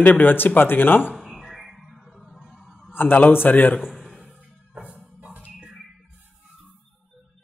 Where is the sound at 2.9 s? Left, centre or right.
Left.